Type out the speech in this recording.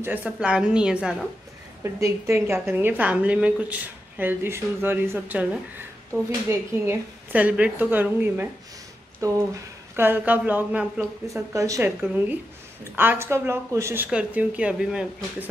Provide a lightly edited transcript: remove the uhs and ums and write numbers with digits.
ऐसा प्लान नहीं है ज़्यादा, बट देखते हैं क्या करेंगे। फैमिली में कुछ हेल्थ इश्यूज और ये सब चल रहा है, तो फिर देखेंगे। सेलिब्रेट तो करूँगी मैं, तो कल का व्लॉग मैं आप लोग के साथ कल शेयर करूँगी। आज का व्लॉग कोशिश करती हूँ कि अभी मैं आप लोग के साथ।